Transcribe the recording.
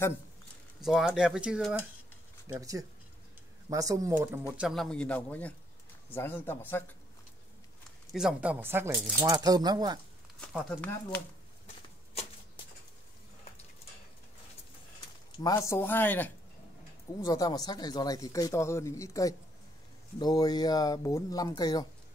Thân. Giò đẹp đấy chứ các bác. Đẹp chứ. Mã số 1 là 150.000 đồng các bác nhé. Dáng hương tam bảo sắc. Cái dòng tam bảo sắc này thì hoa thơm lắm các bạn. Hoa thơm ngát luôn. Mã số 2 này cũng giò tam bảo sắc này, giò này thì cây to hơn nhưng ít cây. Đôi 4 5 cây thôi.